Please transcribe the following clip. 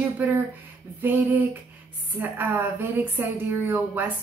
Jupiter, Vedic, sidereal, West.